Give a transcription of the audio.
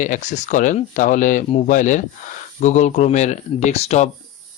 Access করেন তাহলে মোবাইলের গুগল ক্রোমের ডেস্কটপ।